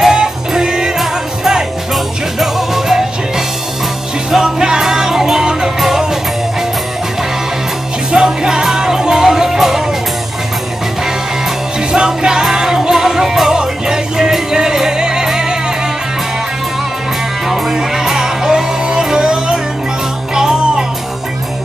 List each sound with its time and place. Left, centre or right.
0.0 s music: centre
8.1 s music: centre
11.9 s music: centre
17.7 s music: centre